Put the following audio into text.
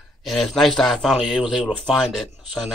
And it's nice that I finally was able to find it. So